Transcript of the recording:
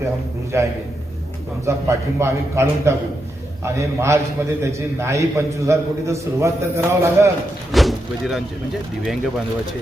हम दूर जाएंगे. तुमचा पाठिंबा आम्ही काढून टाकू आणि मार्चमध्ये त्याची नाही 25,000 कोटी तर सुरुवात तर करावं लागेल. बधिरांचे म्हणजे दिव्यांग बांधवाचे.